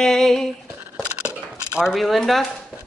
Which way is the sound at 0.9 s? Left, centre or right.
Centre.